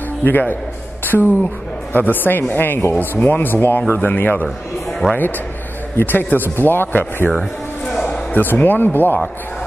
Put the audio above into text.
You got two of the same angles, one's longer than the other, right? You take this block up here, this one block.